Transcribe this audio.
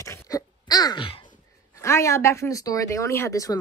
Alright, y'all, back from the store. They only had this one.